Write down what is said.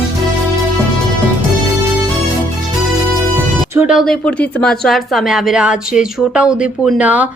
છોટાઉદેપુરથી સમાચાર સામે આવી રહ્યા છે. છોટાઉદેપુરના